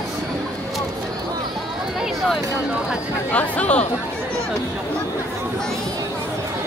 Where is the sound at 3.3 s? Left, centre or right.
Centre.